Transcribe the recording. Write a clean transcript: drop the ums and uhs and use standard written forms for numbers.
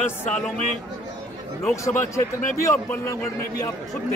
10 सालों में लोकसभा क्षेत्र में भी और बल्लभगढ़ में भी आप खुद।